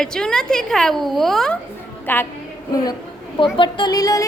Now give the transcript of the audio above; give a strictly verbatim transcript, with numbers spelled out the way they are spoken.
મરચું નથી ખાવું હો. કાક પોપટ તો લીલો.